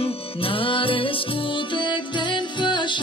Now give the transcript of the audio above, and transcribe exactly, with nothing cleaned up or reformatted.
Nare scutek den.